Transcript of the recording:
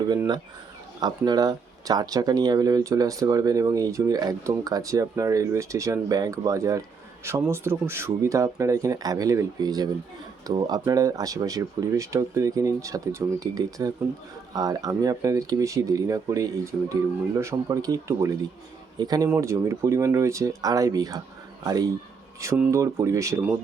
করবেন না, আপনারা চার চাকা নিয়ে অ্যাভেলেবেল চলে আসতে পারবেন। এবং এই জমির একদম কাছে আপনার railway station, bank, বাজার, সমস্ত রকম সুবিধা আপনারা এখানে অ্যাভেলেবেল পেয়ে যাবেন। তো আপনারা আশেপাশের পরিবেশটাও একটু দেখে নিন, সাথে জমিটি দেখতে থাকুন। আর আমি আপনাদেরকে বেশি দেরি না করে এই জমিটির মূল্য সম্পর্কে একটু বলে দিই। এখানে মোট জমির পরিমাণ রয়েছে 2.5 বিঘা। আর এই সুন্দর পরিবেশের মধ্যে।